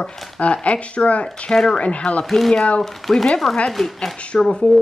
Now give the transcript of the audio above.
Extra cheddar and jalapeno. We've never had the extra before.